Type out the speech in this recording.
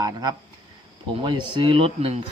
นะครับ ผมว่าจะซื้อรถหนึ่ง